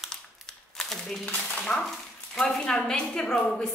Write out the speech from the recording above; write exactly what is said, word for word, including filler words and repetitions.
È bellissima. Poi finalmente provo questa.